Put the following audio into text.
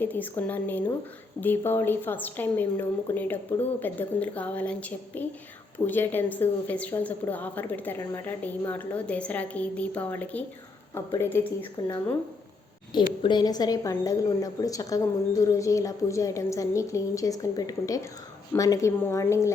తీసుకున్నాను నేను. Deepavali first time మేము నోముకునేటప్పుడు పెద్ద కుందులు కావాలని చెప్పి పూజ ఐటమ్స్ ఫెస్టివల్స్ అప్పుడు ఆఫర్ పెడతారనమాట డీమార్ట్లో దసరాకి, దీపావళికి అప్పుడైతే తీసుకున్నాము. ఎప్పుడైనా సరే పండగలు ఉన్నప్పుడు చక్కగా ముందు రోజే ఇలా పూజ ఐటమ్స్ అన్నీ క్లీన్ చేసుకుని పెట్టుకుంటే మనకి మార్నింగ్.